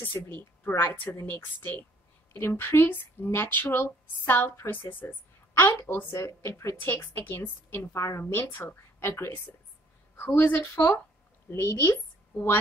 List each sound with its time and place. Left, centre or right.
0.0 s a woman's voice: left
6.8 s a woman's voice: left